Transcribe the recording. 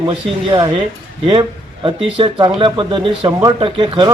Machine जे आहे हे अतिशय चांगल्या पद्धतीने 100% खरं.